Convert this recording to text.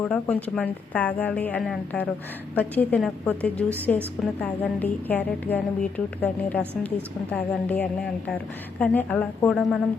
కూడా కొంచెం మంది తాగాలి అని అంటారు. పచ్చి తినకపోతే జ్యూస్ చేసుకుని తాగండి, క్యారెట్ కానీ బీట్రూట్ కానీ రసం తీసుకుని తాగండి అని అంటారు. కానీ అలా కూడా మనం.